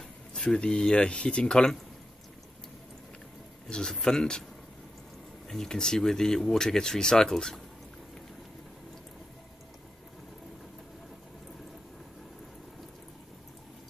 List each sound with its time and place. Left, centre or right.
0.5 s speech: left
3.7 s speech: centre
5.5 s speech: centre